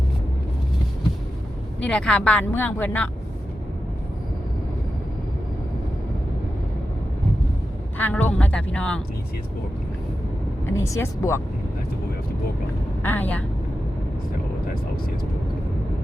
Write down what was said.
นี่แหละค่ะบ้านเมืองเพิ่นเนาะ ทางลงเนาะจ้ะพี่น้อง Nee, Siersburg. อันนี้เซียสบวก Weißt du, wo wir auf die Burg waren? อ่ายะ Das ist der Ort heißt auch Siersburg.